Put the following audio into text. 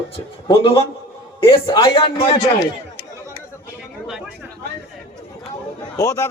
বন্ধুগণ, এসআইআর নিয়ে ও দাদা।